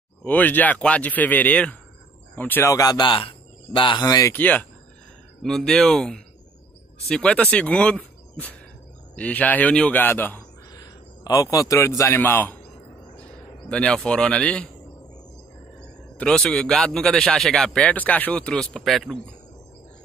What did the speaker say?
Hoje, dia 4 de fevereiro, vamos tirar o gado da ranha aqui, ó. Não deu 50 segundos e já reuniu o gado, ó. Olha o controle dos animais. Daniel Forona ali. Trouxe o gado, nunca deixava chegar perto, os cachorros trouxe pra perto do...